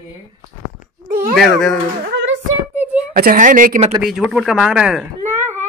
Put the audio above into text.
दे दो, दे दो, दे दो। हमरा सेब दीजिए। अच्छा है नहीं कि मतलब ये झूठ मूठ का मांग रहा है? ना।